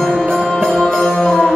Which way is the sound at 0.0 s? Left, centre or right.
Centre.